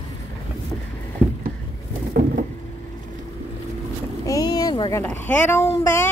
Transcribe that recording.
And we're going to head on back.